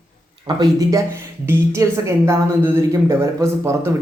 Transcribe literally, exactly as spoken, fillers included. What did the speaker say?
അപ്പോൾ ഇതിന്റെ ഡീറ്റെയിൽസ് ഒക്കെ എന്താണെന്ന് ഇതുവരെയ്ക്കും ഡെവലപ്പേഴ്സ് പുറത്ത്.